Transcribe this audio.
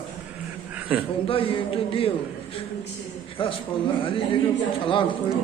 Сонда енді не ол? Жас бала, Әли деген бұл талант қой.